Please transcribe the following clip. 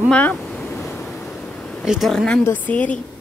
Ma ritornando seri,